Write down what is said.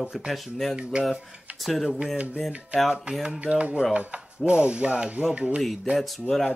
Compassion and love to the women out in the world. Worldwide, globally, that's what I